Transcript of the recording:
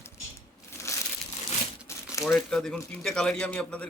পরেরটা দেখুন, তিনটে কালারই আমি আপনাদের।